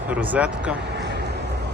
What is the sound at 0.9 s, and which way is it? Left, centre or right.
Vehicle, right.